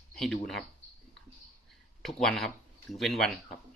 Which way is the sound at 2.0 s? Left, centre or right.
Centre.